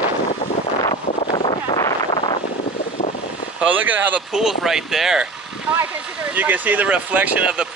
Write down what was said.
Oh, look at how the pool's right there. Oh, I can see the You can see the reflection of the